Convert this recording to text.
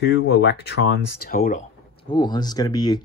electrons total. Ooh, this is going to be